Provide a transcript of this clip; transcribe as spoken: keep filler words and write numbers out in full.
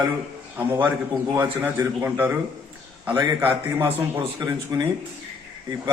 అమ్మవారికి కుంకుమార్చన జరుపుకుంటారు. అలాగే కార్తీక మాసం పురస్కరించుకుని ఈ.